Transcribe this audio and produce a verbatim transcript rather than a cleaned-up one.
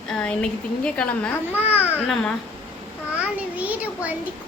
இன்னைக்கு திங்கக்கிழமை. அம்மா. என்னம்மா? நான் வீட்டுக்கு வந்து.